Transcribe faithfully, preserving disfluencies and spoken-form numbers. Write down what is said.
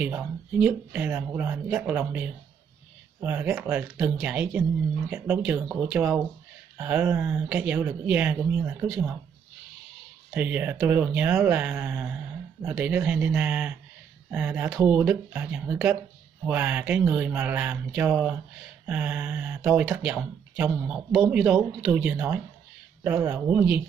Kỳ vọng. Thứ nhất, đây là một đội hình rất là đồng đều và rất là từng chảy trên các đấu trường của châu Âu, ở các giải vô địch quốc gia cũng như là cúp xê một. Thì tôi còn nhớ là đội tuyển Argentina đã thua Đức ở trận tứ kết, và cái người mà làm cho à, tôi thất vọng trong một bốn yếu tố tôi vừa nói đó là huấn luyện viên.